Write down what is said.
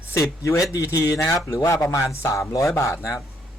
10 USDT นะครับ หรือว่าประมาณ 300 บาทนะครับ